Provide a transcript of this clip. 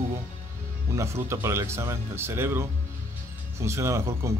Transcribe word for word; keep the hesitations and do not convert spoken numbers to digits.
Una fruta para el examen. El cerebro funciona mejor con